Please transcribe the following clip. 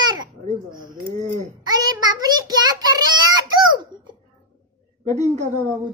अरे बाप रे, अरे बाप रे, क्या कर रहे हो तुम? कटिंग कर रहा बाबू।